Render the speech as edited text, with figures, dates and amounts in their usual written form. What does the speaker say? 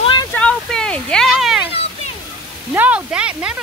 Orange open, yeah. No, that, remember.